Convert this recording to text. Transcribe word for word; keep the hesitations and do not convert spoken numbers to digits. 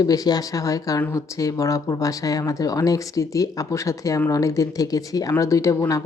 বেশি আসা হয়, কারণ হচ্ছে বড় আপুর বাসায় আমাদের অনেক স্মৃতি। আপুর সাথে আমরা অনেক দিন থেকেছি, আমরা দুইটা বোন।